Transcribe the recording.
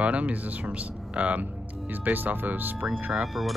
About him, he's just from, he's based off of Springtrap.